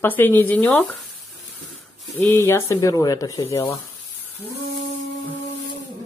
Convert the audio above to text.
Последний денек, и я соберу это все дело.